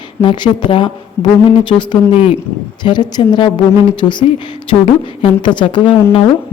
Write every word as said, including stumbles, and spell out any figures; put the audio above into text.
నక్షత్ర భూమిని చూస్తుంది. శరత్చంద్ర భూమిని చూసి, చూడు ఎంత చక్కగా ఉన్నావో.